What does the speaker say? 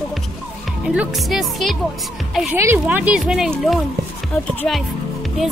And look, there's skateboards. I really want these when I learn how to drive. There's